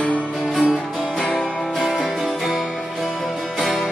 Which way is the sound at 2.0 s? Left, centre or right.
Centre.